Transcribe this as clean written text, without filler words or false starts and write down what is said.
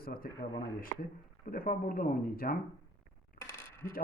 Sıra tekrar bana geçti. Bu defa buradan oynayacağım. Hiç.